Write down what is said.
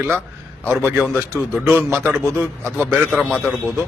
ಇಲ್ಲ. ಅವ್ರ ಬಗ್ಗೆ ಒಂದಷ್ಟು ದೊಡ್ಡ ಒಂದು ಮಾತಾಡ್ಬೋದು ಅಥವಾ ಬೇರೆ ತರ ಮಾತಾಡ್ಬೋದು.